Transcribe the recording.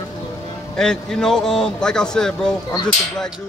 And you know, like I said, bro, I'm just a black dude.